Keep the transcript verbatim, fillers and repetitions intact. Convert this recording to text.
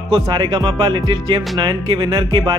आपको Sa Re Ga Ma Pa little champs nine के winner के बारे।